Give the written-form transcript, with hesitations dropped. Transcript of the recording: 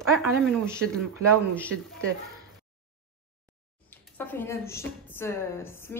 على ما نوجد المقله ونوجد. صافي هنا وجدت السميد.